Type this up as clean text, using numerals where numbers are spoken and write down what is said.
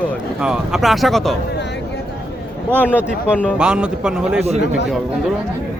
হ্যাঁ, আপনার আশা কত? 52 53। 52 53 হলেই গরুটা বিক্রি হবে বন্ধুরা।